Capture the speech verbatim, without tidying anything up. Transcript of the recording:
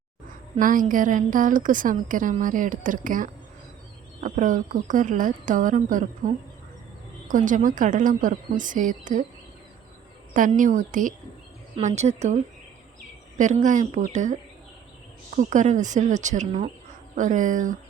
நான் இங்கே ரெண்டு ஆளுக்கு சமைக்கிற மாதிரி எடுத்திருக்கேன். அப்புறம் ஒரு குக்கரில் துவரம் பருப்பும் கொஞ்சமாக கடலம் பருப்பும் சேர்த்து தண்ணி ஊற்றி மஞ்சத்தூள், பெருங்காயம் போட்டு குக்கரை விசில் வச்சிடணும். ஒரு.